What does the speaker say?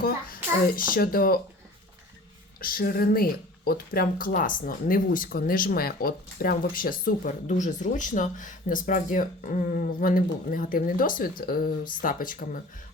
Щодо ширини, от прям класно, не вузько, не жме, от прям вообще супер, дуже зручно. Насправді, в мене був негативний досвід з тапочками.